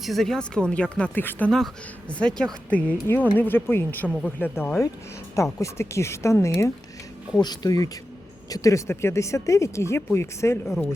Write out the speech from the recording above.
Ці зав'язки, он як на тих штанах, затягти, і вони вже по-іншому виглядають. Так, ось такі штани коштують 459 і є по XL розміру.